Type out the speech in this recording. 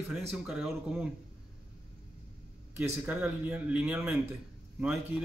Diferencia a un cargador común, que se carga linealmente, no hay que ir.